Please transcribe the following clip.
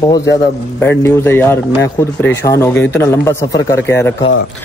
बहुत ज़्यादा bad news है यार, मैं खुद परेशान हो गया, इतना लंबा सफ़र करके आया रखा।